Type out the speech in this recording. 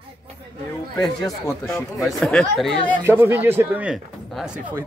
Eu perdi as contas, Chico, mas foi 13. Chama o Vinícius aí pra mim. Ah, se foi.